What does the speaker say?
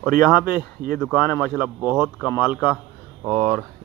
और यहाँ पे ये दुकान है माशाल्लाह बहुत कमाल का। और।